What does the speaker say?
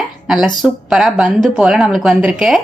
நல்லா சூப்பராக பந்து போல் நம்மளுக்கு வந்திருக்கு.